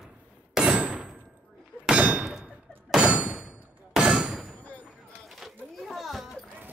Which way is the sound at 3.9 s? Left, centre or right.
Centre.